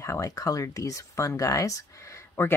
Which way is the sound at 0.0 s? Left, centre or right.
Left.